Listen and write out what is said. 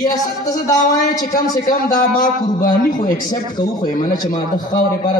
ریاست ته زه دا وایم چې کم سے کم دا ما قرباني خو accept کوو، خو یې منه چې ما د خاورې لپاره.